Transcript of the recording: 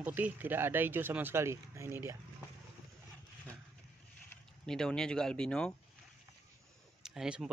Putih, tidak ada hijau sama sekali. Nah, ini dia. Nah, ini daunnya juga albino. Nah, ini.